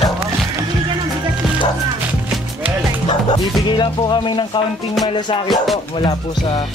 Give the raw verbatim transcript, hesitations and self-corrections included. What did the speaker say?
Binigyan ng bigas na siya. Bibigay lang po kami ng kaunting malasakit po mula po sa